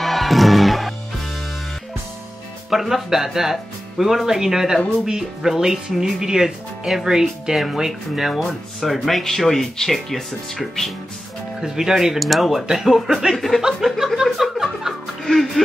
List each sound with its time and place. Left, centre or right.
0.0 s music: centre
2.7 s speech: centre
8.3 s speech: centre
11.6 s speech: centre
13.9 s music: centre
15.2 s speech: centre